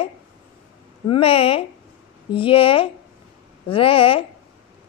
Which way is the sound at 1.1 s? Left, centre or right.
Left.